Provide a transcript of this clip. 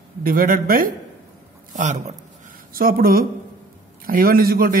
Divided by R1. So అప్పుడు I1 is equal to.